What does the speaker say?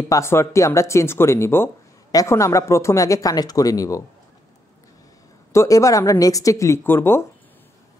পাসওয়ার্ডটি আমরা চেঞ্জ করে নিব। এখন আমরা প্রথমে আগে কানেক্ট করে নিব। তো এবার আমরা নেক্সটে ক্লিক করব।